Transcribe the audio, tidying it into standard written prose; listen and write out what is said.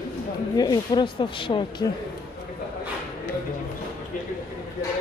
Я просто в шоке.